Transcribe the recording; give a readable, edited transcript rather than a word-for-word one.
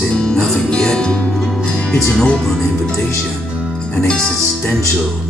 Nothing yet. It's an open invitation, an existential.